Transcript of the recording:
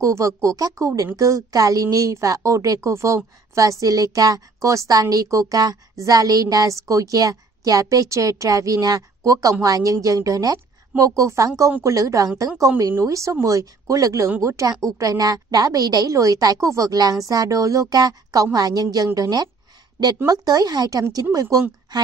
Khu vực của các khu định cư Kalini và Orekhovo, Vasilika, Kostanikoka, Zalinskoye và Pechetravina của Cộng hòa Nhân dân Donetsk. Một cuộc phản công của lữ đoàn tấn công miền núi số 10 của lực lượng vũ trang Ukraine đã bị đẩy lùi tại khu vực làng Zadoloka, Cộng hòa Nhân dân Donetsk. Địch mất tới 290 quân,